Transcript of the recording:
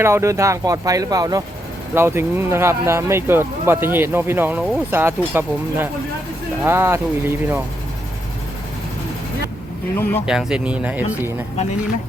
เราเดินทางปลอดภัยหรือเปล่าเนาะเราถึงนะครับนะไม่เกิดอุบัติเหตุเนาะพี่น้องเนาะโอ้สาธุครับผมนะ สาธุอีหลีพี่น้อง นุ่มเนาะ ยางเส้นนี้นะ FC นะ มันในนี่ไหม